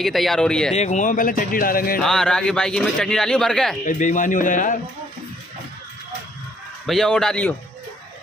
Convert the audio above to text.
की तैयार हो रही है। देखूंगा पहले चटनी डालेंगे। हाँ रागी बाई की में चटनी डालियो भर के, बेईमानी हो जाए यार। भैया वो डालियो।